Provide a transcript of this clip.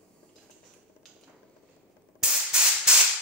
(no speech)